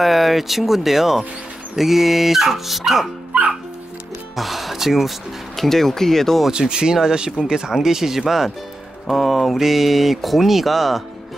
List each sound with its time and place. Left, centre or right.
0.0 s speech: centre
4.4 s speech: centre
5.6 s speech: centre
6.7 s speech: right
9.1 s speech: centre